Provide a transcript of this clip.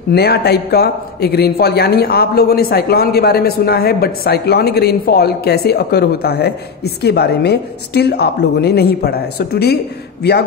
नया टाइप का एक रेनफॉल, यानी आप लोगों ने साइक्लोन के बारे में सुना है but cyclonic rainfall कैसे अकर होता है इसके बारे में स्टिल आप लोगों ने नहीं पढ़ा है। So today we are